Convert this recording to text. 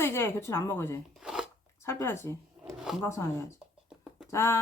이제 교촌 안 먹어 이제. 살 빼야지. 건강생활 해야지. 짠.